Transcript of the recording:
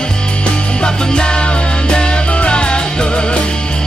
But for now and ever after.